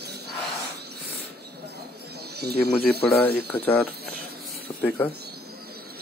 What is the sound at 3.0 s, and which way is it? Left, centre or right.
Speech, centre.